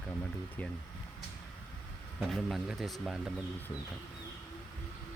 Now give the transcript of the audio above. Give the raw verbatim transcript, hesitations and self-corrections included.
ก็มาดูเทียน ปั๊มน้ำมันก็เทศบาลตำบลบุญสูงครับ